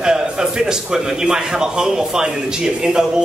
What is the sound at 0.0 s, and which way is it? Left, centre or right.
A man's voice, centre.